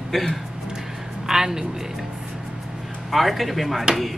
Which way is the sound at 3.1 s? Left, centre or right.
Centre.